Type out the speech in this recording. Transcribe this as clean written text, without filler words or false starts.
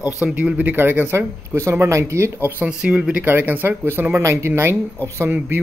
Option D will be the correct answer. Question number 98, option C will be the correct answer. Question number 99, option B.